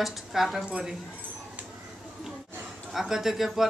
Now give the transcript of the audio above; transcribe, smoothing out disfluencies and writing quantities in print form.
कष्ट काटऽ पड़े आ कतेक के।